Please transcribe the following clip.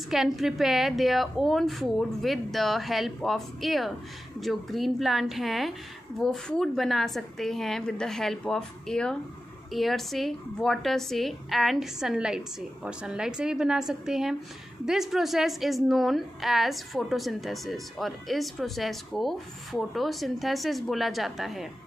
Can prepare their own food with the help of air. जो green plant हैं वो food बना सकते हैं with the help of air, air से, वाटर से एंड सनलाइट से, और सनलाइट से भी बना सकते हैं। This process is known as photosynthesis, और इस प्रोसेस को फोटोसिंथेसिस बोला जाता है।